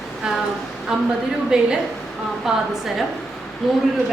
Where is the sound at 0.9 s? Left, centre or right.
Centre.